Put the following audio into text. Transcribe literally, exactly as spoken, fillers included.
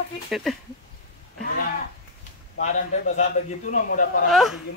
Badan teh besar begitu no, muda para.